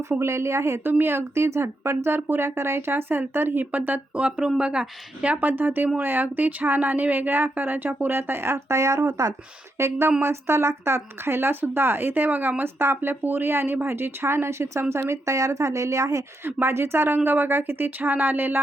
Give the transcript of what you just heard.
फुगलेली आहे. तुम्ही अगदी झटपट जर पुऱ्या करायच्या असेल तर ही पद्धत वापरून बघा. या पद्धतीमुळे अगदी छान आणि वेगळ्या आकाराच्या पुऱ्या तयार होतात, एकदम मस्त लागतात खायलासुद्धा. इथे बघा मस्त आपल्या पुरी आणि भाजी छान अशी चमचमीत तयार झालेली आहे. भाजीचा रंग बघा किती छान आलेला.